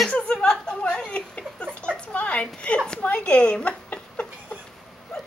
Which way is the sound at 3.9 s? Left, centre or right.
Left.